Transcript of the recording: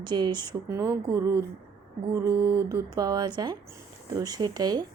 যে শুকনো গুঁড়ো গুঁড়ো দুধ পাওয়া যায়, তো সেটাই।